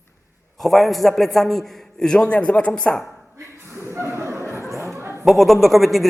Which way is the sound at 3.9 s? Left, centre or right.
Right.